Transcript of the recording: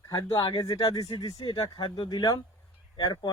খাদ্য আগে যেটা দিছি দিছি, এটা খাদ্য দিলাম। এরপর।